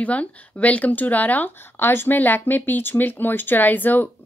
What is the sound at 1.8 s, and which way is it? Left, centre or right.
Speech, left.